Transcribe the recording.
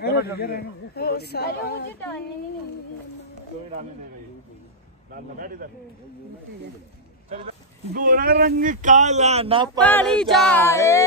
गोरा रंग काला ना पड़ जाए।